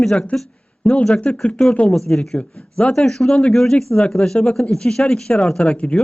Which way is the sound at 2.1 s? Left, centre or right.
Centre.